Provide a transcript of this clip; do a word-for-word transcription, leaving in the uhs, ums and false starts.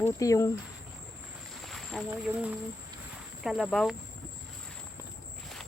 Buti yung ano, yung kalabaw.